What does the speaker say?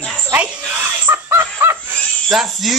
Hey. That's you.